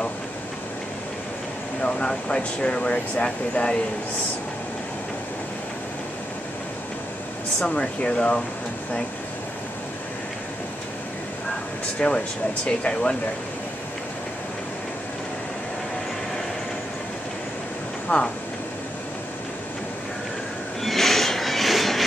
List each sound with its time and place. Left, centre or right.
1.8 s speech: centre
7.6 s speech: centre
12.0 s speech: centre
18.0 s speech: centre
20.8 s train: centre